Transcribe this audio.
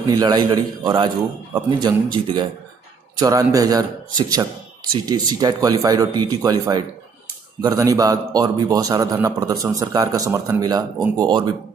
अपनी लड़ाई लड़ी और आज वो अपनी जंग जीत गए। 94,000 शिक्षक सीटेट क्वालिफाइड और टीईटी क्वालिफाइड, गर्दनी बाग और भी बहुत सारा धरना प्रदर्शन, सरकार का समर्थन मिला उनको और भी।